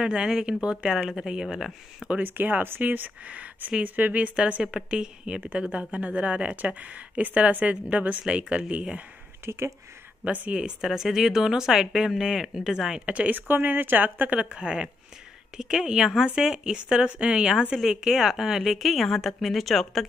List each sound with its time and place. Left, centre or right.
0.0 s speech: centre
2.2 s speech: right
3.3 s speech: right
9.4 s speech: right
10.2 s speech: right
10.5 s speech: centre
10.9 s speech: centre
13.0 s speech: right
13.5 s a woman's voice: right; by 20.1 s centre